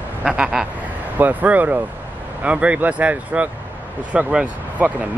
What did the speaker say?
But for real though, I'm very blessed to have this truck. This truck runs fucking amazing.